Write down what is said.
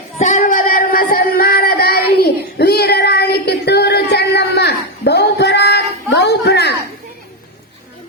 ಸರ್ವಧರ್ಮ ಸನ್ಮಾನದಾಯಿನಿ ವೀರರಾಣಿ ಕಿತ್ತೂರು ಚೆನ್ನಮ್ಮ. ಬಹುಪರಾಕ್, ಬಹುಪರಾಕ್.